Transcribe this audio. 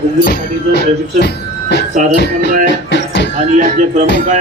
घुंगरूकाठीचं प्रशिक्षण सादर करत आहे आणि यात जे प्रमुख आहे.